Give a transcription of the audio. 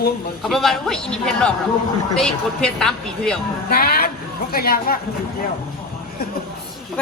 เขาบอกว่าโอ้ยอีนี่เพชรหลอกหรอกแต่อีกกดเพชรตามปีที่แล้ว นานมันก็ยากว่าเดียว